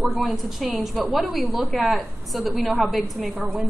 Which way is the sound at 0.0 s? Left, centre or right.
Centre.